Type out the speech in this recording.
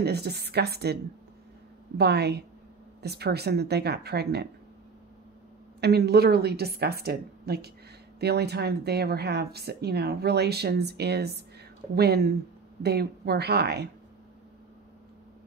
Is disgusted by this person that they got pregnant. I mean, literally disgusted. Like, the only time that they ever have, you know, relations is when they were high.